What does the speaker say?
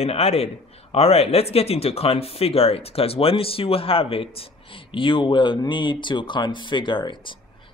Added. All right, let's get into configure it, because once you have it, you will need to configure it.